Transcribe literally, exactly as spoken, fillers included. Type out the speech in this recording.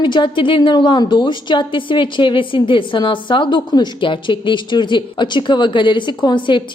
Caddelerinden olan Doğuş Caddesi ve çevresinde sanatsal dokunuş gerçekleştirdi. Açık Hava Galerisi konsepti.